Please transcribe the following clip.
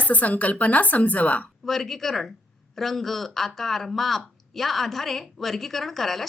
संकल्पना समजवा. वर्गीकरण. रंग, आकार, माप या आधारे वर्गीकरण करायला.